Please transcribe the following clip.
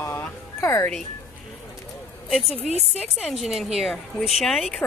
Party. It's a V6 engine in here with shiny chrome.